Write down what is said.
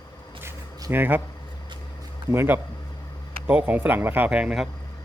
ไงครับ เหมือนกับโต๊ะของฝรั่งราคาแพงไหมครับ?